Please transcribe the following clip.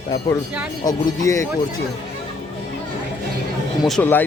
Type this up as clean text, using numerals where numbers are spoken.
তারপর অগ্রু দিয়ে এ করছে, ক্রমশ লাইট।